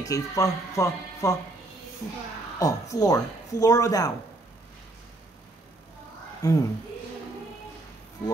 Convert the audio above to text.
Okay, f, f, f. Oh, floor. Floor daw.